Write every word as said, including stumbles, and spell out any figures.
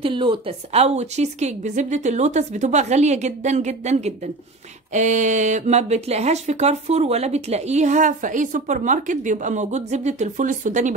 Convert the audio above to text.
اللوتس أو تشيز كيك بزبده اللوتس بتبقى غالية جدا جدا جدا. آه، ما بتلاقيهاش في كارفور ولا بتلاقيها في اي سوبر ماركت، بيبقى موجود زبدة الفول السوداني.